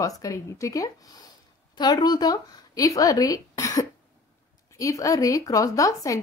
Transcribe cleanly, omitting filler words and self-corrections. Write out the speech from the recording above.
Cross करेगी, ठीक है। थर्ड रूल था if a ray cross the